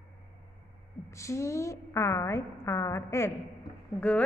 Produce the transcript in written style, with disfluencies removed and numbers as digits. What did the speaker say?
GIRL, girl.